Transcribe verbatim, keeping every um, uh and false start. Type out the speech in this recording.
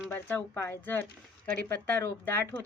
नंबरचा उपाय, जर कढीपत्ता रोप दाट होत.